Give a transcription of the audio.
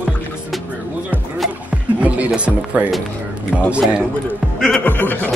I'm gonna lead us in the prayer. You know what I'm saying?